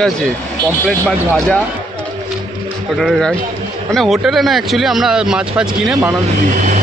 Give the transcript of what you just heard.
আছে পমফ্রেট মাছ ভাজা হোটেলে যাই, মানে হোটেলে না, অ্যাকচুয়ালি আমরা মাছ ফাছ কিনে বানাতে দিই।